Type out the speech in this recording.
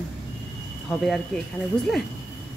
হবে আর কি এখানে, বুঝলে?